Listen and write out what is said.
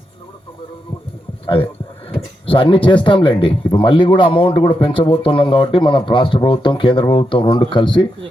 అదే. సో అన్నీ చేస్తాంలేండి. ఇప్పుడు మళ్ళీ కూడా అమౌంట్ కూడా పెంచబోతున్నాం కాబట్టి మన రాష్ట్ర ప్రభుత్వం, కేంద్ర ప్రభుత్వం రెండు కలిసి.